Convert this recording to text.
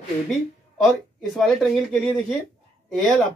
AB, और इस वाले ट्रायंगल के लिए देखिए AL।